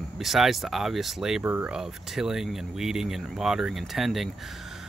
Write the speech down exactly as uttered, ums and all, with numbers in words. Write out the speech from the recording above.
Besides the obvious labor of tilling and weeding and watering and tending,